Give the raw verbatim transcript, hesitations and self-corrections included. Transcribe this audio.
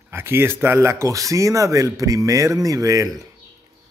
Aquí está la cocina del primer nivel.